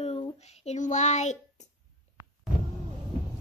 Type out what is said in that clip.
In white.